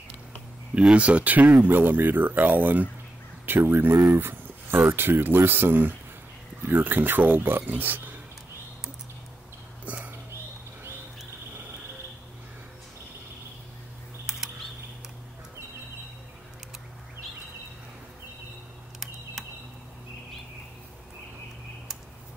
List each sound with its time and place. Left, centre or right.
0.9 s speech: right
1.7 s speech: right
3.7 s speech: right
9.8 s whispering: right